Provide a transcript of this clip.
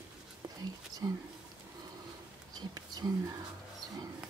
16, 17, 18.